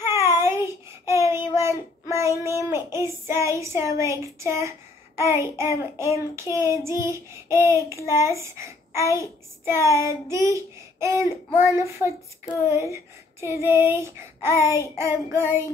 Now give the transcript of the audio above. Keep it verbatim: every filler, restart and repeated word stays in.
Hi everyone, my name is Saisha Victor. I am in K G A class. I study in Montfort School. Today I am going